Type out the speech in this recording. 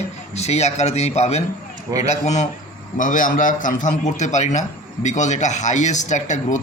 সেই আকারে তিনি পাবেন। এটা কোনোভাবে আমরা কনফার্ম করতে পারি না, because এটা হাইয়েস্ট একটা গ্রোথ।